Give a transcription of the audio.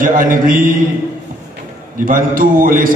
Kerajaan negeri dibantu oleh.